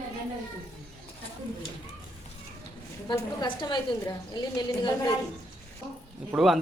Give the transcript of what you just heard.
కలుపుడు కష్టం అవుతుందిరా, ఎల్లి ఎల్లిని కలుపు. ఇప్పుడు.